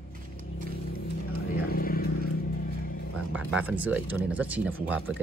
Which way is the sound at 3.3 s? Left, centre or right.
Centre.